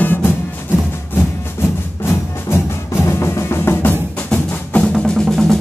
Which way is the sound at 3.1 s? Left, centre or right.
Left.